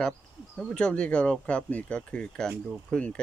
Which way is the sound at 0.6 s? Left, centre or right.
Centre.